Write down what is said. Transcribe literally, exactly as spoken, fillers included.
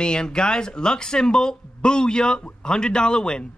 And guys, luck symbol, booyah, hundred dollar win.